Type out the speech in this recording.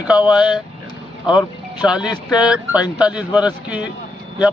लिखा हुआ है और 40 से 45 बरस की या।